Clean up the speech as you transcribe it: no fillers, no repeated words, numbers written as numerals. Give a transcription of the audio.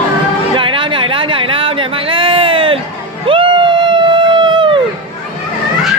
Nhảy nào, nhảy nào, nhảy nào, nhảy mạnh lên.